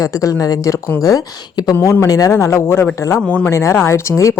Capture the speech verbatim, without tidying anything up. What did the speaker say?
சத்துக்கள் நிறைஞ்சிருக்குங்க. இப்போ மூணு மணி நேரம் நல்லா ஊற விட்டுறலாம். மூணு மணி நேரம் ஆயிடுச்சுங்க. இப்போ.